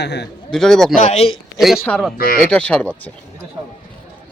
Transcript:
দুটারই বকনা বাচ্চা। এটা ষাঁড় বাচ্চা। এটা ষাঁড় বাচ্চা।